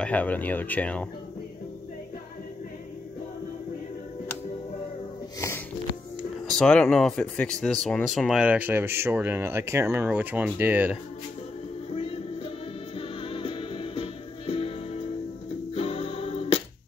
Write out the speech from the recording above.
I have it on the other channel. So I don't know if it fixed this one. This one might actually have a short in it. I can't remember which one did.